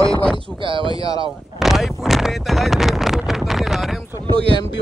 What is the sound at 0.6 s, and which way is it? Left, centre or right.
Speech, centre.